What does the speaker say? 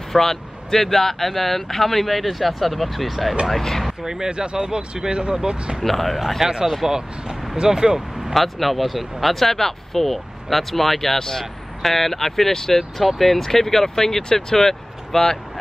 Front, did that, and then how many meters outside the box were you say? Like 3 meters outside the box, 2 meters outside the box? No, I think outside the box. It was on film. No, it wasn't. I'd say about 4. That's my guess. Yeah. And I finished it top bins. Keeper got a fingertip to it, but